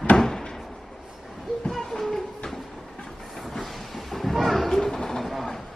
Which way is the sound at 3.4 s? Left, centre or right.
Centre.